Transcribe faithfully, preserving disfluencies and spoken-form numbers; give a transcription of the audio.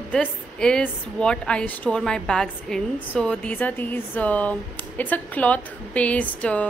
This is what I store my bags in. So these are these, uh, it's a cloth based uh,